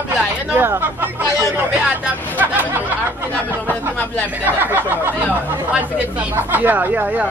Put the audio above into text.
You know? Yeah. Because you know, me add that, I play that, me know, me just blind, me one for the team. Yeah.